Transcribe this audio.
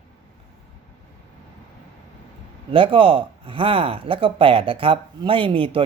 แล้วก็ 5 แล้วก็ 8 นะครับ ไม่มีตัว